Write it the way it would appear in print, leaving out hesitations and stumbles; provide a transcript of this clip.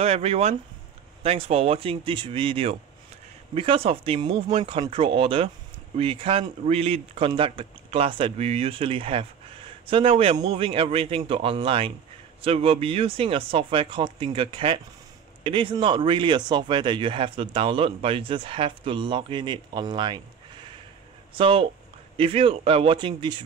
Hello everyone, thanks for watching this video. Because of the movement control order, we can't really conduct the class that we usually have. So now we are moving everything to online. So we'll be using a software called Tinkercad. It is not really a software that you have to download, but you just have to log in it online. So if you are watching this